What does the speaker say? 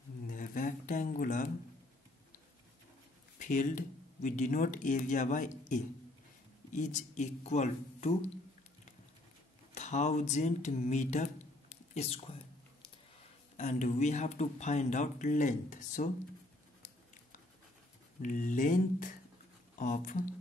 Rectangular field, we denote area by A, is equal to 1000 meter square, and we have to find out length. So length of